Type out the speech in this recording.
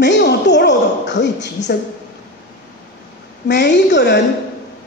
没有堕落的可以提升。每一个人。